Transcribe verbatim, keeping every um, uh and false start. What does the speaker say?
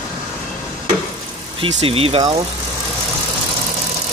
P C V valve.